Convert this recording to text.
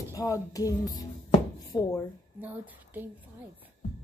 Pog Games 4. No, it's game 5.